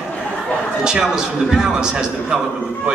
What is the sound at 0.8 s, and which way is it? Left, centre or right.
A man's voice, centre.